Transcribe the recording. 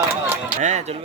হ্যাঁ, চলবে।